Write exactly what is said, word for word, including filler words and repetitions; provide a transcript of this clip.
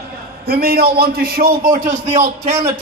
who may not want to show voters the alternative.